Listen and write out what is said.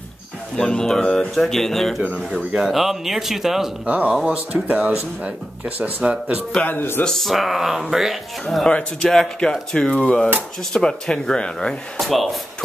One more. Jack, how you doing over here? We got near 2,000. Oh, almost 2,000. I guess that's not as bad as this bitch. All right, so Jack got to just about 10 grand, right? 12.